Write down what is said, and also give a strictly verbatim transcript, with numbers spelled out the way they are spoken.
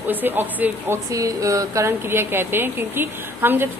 उसे ऑक्सी ऑक्सीकरण क्रिया कहते हैं, क्योंकि हम जब।